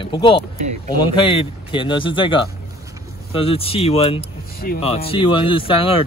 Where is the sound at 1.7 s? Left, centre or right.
Centre.